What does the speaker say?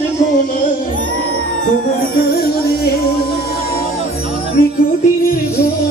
তোমার কারণে নিকোটিনের।